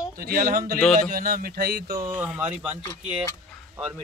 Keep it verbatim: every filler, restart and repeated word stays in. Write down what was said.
तो जी अल्हम्दुलिल्लाह जो है ना मिठाई तो हमारी बन चुकी है और।